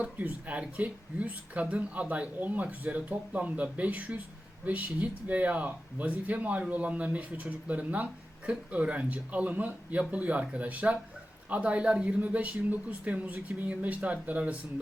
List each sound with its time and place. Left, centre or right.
0.0 s speech: right